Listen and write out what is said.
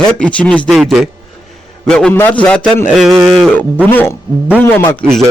Hep içimizdeydi. Ve onlar zaten bunu bulmamak üzere.